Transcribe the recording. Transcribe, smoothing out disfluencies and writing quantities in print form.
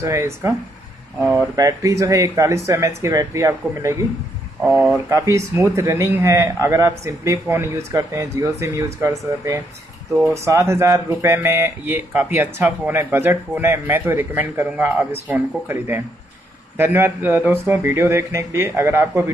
जो है इसका। और बैटरी जो है 4100 mAh की बैटरी आपको मिलेगी और काफ़ी स्मूथ रनिंग है। अगर आप simply phone use करते हैं, जियो सिम यूज़ कर सकते हैं, तो 7000 रुपये में ये काफ़ी अच्छा फ़ोन है, बजट फ़ोन है। मैं तो रिकमेंड करूँगा आप इस फ़ोन को ख़रीदें। धन्यवाद दोस्तों वीडियो देखने के लिए। अगर आपको